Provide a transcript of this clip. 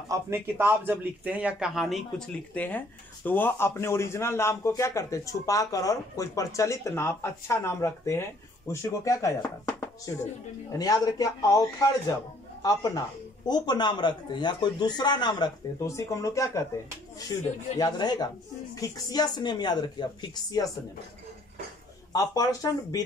अपने किताब जब लिखते हैं या कहानी कुछ लिखते हैं तो वह अपने ओरिजिनल नाम को क्या करते हैं, छुपा कर और कोई प्रचलित नाम, अच्छा नाम रखते हैं, उसी को क्या कहा जाता है, स्यूडोनिम। यानी याद रखिए, ऑथर जब अपना उपनाम रखते हैं या कोई दूसरा नाम रखते हैं तो उसी को हम लोग क्या कहते हैं, स्यूडोनिम। याद रहेगा। फिक्सियस नेम याद रखिएगा, fictitious name. A person.